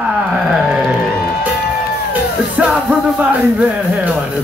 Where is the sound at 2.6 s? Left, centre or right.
Right.